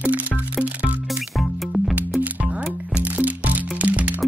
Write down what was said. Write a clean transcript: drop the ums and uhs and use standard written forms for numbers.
Tak.